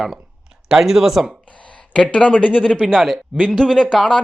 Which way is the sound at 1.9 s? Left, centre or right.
Left.